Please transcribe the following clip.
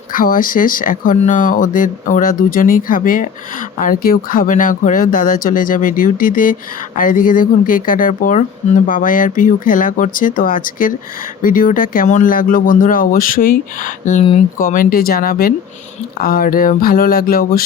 খাওয়া শেষ, এখন ওরা দুজনেই খাবে, আর কেউ খাবে না ঘরে। দাদা চলে যাবে ডিউটিতে। আর এদিকে দেখুন কেক কাটার পর বাবাই আর পিহু খেলা করছে। তো আজকের ভিডিওটা কেমন লাগলো বন্ধুরা অবশ্যই কমেন্টে জানাবেন, আর ভালো লাগলে অবশ্যই।